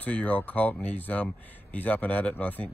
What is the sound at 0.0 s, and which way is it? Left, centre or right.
Speech, left.